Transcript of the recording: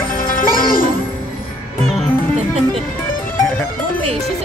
Mommy. She's